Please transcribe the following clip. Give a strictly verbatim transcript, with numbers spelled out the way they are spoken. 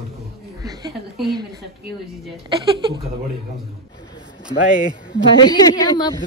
ये मेरे सटके हो जीजा। बाय। मिलेंगे हम अब।